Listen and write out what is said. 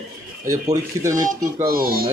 এই যে পরীক্ষিতের মৃত্যুর কারণ।